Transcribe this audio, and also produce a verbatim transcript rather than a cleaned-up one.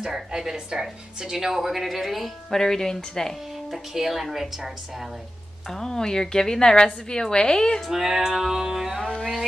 Start. I better start. So do you know what we're gonna do today? What are we doing today? The kale and red chard salad. Oh, you're giving that recipe away? Well, I don't really.